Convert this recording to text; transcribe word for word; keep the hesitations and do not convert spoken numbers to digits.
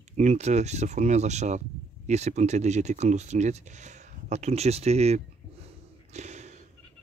Intră și se formează așa, iese printre degete când o strângeți, atunci este.